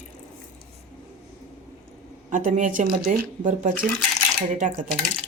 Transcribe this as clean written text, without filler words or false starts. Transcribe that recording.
आता मी याच्यामध्ये बर्फाचे खडे टाकत आहे.